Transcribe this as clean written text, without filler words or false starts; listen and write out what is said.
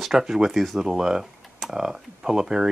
Constructed with these little pull-up